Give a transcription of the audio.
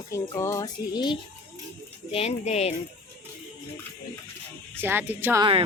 Ko si Denden. Si Ate Charm.